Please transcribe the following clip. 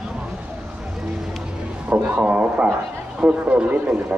ผมขอฝากเพิ่มเติมนิดหนึ่งนะ